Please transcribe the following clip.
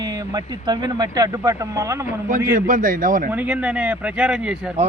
మట్టి తవ్విన మట్టి అడ్డుపడటం వలన కొంచెం ఇబ్బంది అయింది. అవునండి, మునిగిందనే ప్రచారం చేశారు.